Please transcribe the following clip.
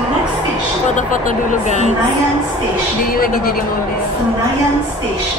Foto-foto dulu, guys. Senayan Station. Dia lagi jadi model. Senayan Station.